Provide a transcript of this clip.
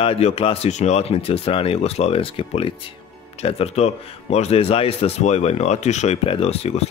Radi o klasičnoj otmici od strane jugoslovenske policije. Četvrto, možda je zaista svojevoljno otišao i predao se.